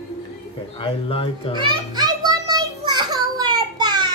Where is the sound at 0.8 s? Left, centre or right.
Centre.